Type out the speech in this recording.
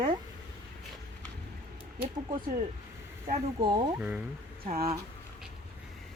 예쁜 꽃을 자르고 네. 자.